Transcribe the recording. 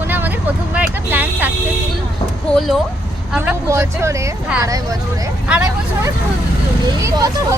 আমাদের প্রথমবার একটা প্ল্যান সাকসেসফুল হলো। আমরা বছরে, হ্যাঁ। 2.5 বছরে। 2.5 বছরে, 3 বছর।